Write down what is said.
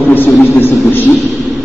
Profesionist desăvârșit.